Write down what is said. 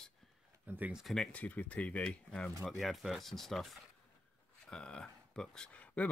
and things connected with TV, like the adverts and stuff, books.